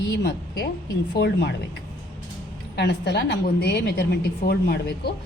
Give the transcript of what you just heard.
ಈ ಮಕ್ಕೆ ಹಿಂಗೆ ಫೋಲ್ಡ್ ಮಾಡಬೇಕು. ಕಾಣಿಸ್ತಲ್ಲ? ನಮ್ಗೆ ಒಂದೇ ಮೆಜರ್ಮೆಂಟಿಗೆ ಫೋಲ್ಡ್ ಮಾಡಬೇಕು.